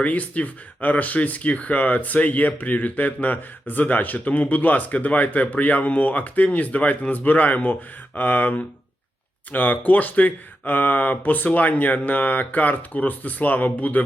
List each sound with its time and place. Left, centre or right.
0.0 s speech: left